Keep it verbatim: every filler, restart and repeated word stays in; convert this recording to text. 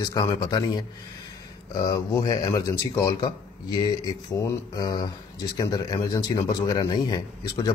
जिसका हमें पता नहीं है, वो है इमरजेंसी कॉल का। ये एक फ़ोन जिसके अंदर इमरजेंसी नंबर्स वगैरह नहीं है, इसको जब।